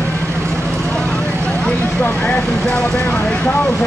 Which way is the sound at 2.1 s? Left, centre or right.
Centre.